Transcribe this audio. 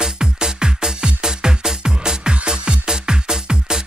(no speech)